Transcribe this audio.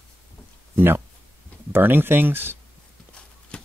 No. Burning things?